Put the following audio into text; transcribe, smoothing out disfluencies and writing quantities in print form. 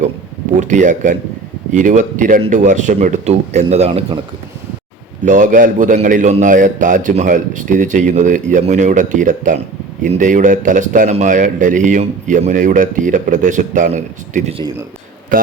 പൂർത്തിയാക്കാൻ 22 വർഷമെടുത്തു എന്നതാണ് കണക്ക്. ലോകാത്ഭുതങ്ങളിലൊന്നായ താജ്മഹൽ സ്ഥിതി ചെയ്യുന്നത് യമുനയുടെ തീരത്താണ്. ഇന്ത്യയുടെ തലസ്ഥാനമായ ഡൽഹിയും യമുനയുടെ തീരപ്രദേശത്താണ് സ്ഥിതി ചെയ്യുന്നത്.